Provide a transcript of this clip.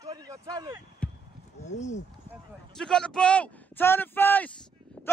Ooh. You got the ball. Turn and face.